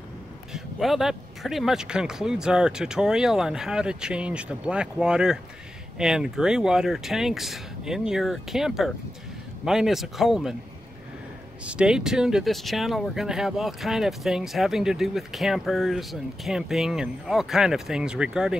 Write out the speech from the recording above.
Well, that pretty much concludes our tutorial on how to change the black water and gray water tanks in your camper. Mine is a Coleman. Stay tuned to this channel. We're going to have all kind of things having to do with campers and camping and all kind of things regarding